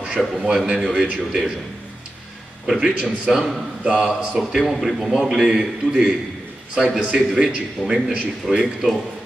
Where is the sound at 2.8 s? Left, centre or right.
Right.